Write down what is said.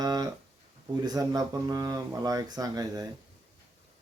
पोलिसांना पण मला एक सांगायचं आहे.